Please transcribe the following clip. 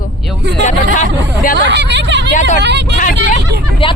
એવું છે. ત્યાં તો.